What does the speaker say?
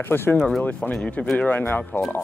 Actually shooting a really funny YouTube video right now called